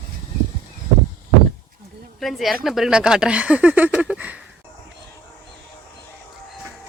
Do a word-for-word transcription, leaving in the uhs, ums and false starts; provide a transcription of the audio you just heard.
Friends, இறக்குன பிறகு நான் காட்டுறேன்.